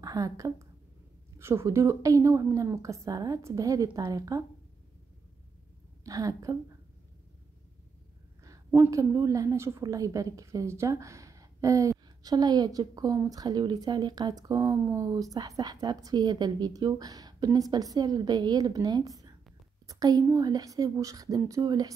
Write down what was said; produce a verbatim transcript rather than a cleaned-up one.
هكذا. شوفوا ديروا اي نوع من المكسرات بهذه الطريقة هكذا، ونكملوا لهنا. شوفوا الله يبارك كيفاش جا. آه ان شاء الله يعجبكم وتخليوا لي تعليقاتكم. وصح صح تعبت في هذا الفيديو. بالنسبة لسعر البيع يا البنات تقيموه على حساب واش خدمتوه، على.